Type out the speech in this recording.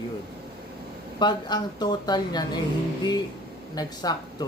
Pag ang total niyan ay hindi nagsakto.